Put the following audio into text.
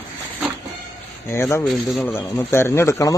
ഏതാ വേണ്ടെന്നുള്ളതാണ് ഒന്ന് തിരഞ്ഞെടുക്കണം.